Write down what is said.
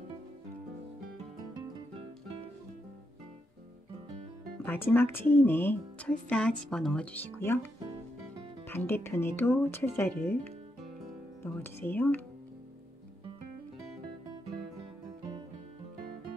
마지막 체인에 철사 집어넣어 주시고요. 반대편에도 철사를 넣어주세요.